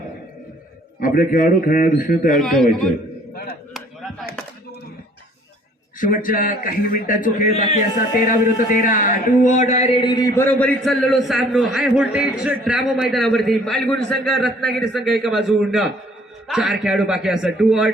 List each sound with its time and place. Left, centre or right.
0.9 s a man's voice: left
2.4 s a man's voice: centre
6.0 s a man's voice: left; by 17.9 s centre